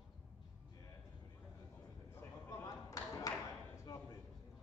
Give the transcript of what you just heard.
It's not me.